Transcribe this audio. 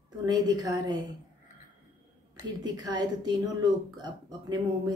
तो नहीं दिखा रहे। फिर दिखाए तो तीनों लोग अपने मुंह में।